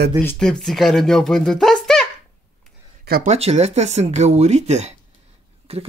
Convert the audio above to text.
Deștepții care mi-au vândut astea? Capacele astea sunt găurite. Cred că